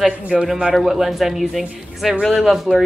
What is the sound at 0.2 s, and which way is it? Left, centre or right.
Speech, right.